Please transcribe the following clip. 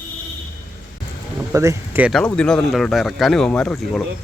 അപ്പോൾ അതെ, കയറ്റാനുള്ള ബുദ്ധിമുട്ടുണ്ടല്ലോ കേട്ടോ, ഇറക്കാൻ ഇവന്മാർ ഇറക്കിക്കോളും.